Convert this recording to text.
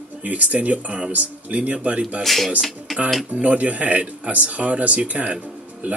You extend your arms, lean your body backwards, and nod your head as hard as you can.